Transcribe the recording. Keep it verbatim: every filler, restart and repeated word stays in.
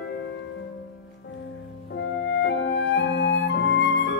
(no speech)